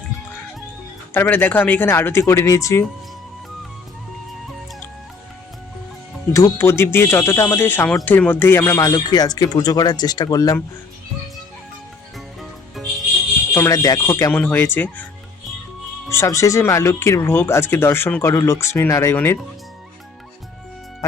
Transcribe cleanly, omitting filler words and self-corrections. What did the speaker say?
তারপরে দেখো আমি এখানে আরতি করে নিয়েছি। ধূপ প্রদীপ দিয়ে যতটা আমাদের সামর্থ্যের মধ্যেই আমরা মা লক্ষ্মীর আজকে পুজো করার চেষ্টা করলাম। তোমরা দেখো কেমন হয়েছে। সবশেষে মা লক্ষ্মীর ভোগ আজকে দর্শন করো লক্ষ্মী নারায়ণের।